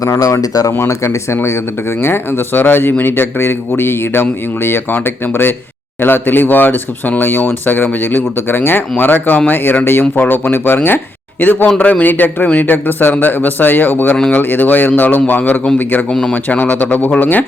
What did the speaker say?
அதனால் வண்டி தரமான கண்டிஷனில் இருந்துட்டு இருக்குங்க. இந்த ஸ்வராஜ் மினி டிராக்டர் இருக்கக்கூடிய இடம், எங்களுடைய கான்டாக்ட் நம்பரு எல்லாம் தெளிவாக டிஸ்கிரிப்ஷன்லையும் இன்ஸ்டாகிராம் பேஜ்லையும் கொடுத்துக்கிறேங்க. மறக்காமல் இரண்டையும் ஃபாலோ பண்ணி பாருங்கள். இது போன்ற mini tractor, mini tractor சார்ந்த விவசாய உபகரணங்கள் எதுவாக இருந்தாலும் வாங்குறதுக்கும் விற்கிறக்கும் நம்ம சேனலை தொடர்பு கொள்ளுங்க.